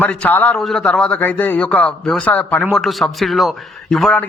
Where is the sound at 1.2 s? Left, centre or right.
Left.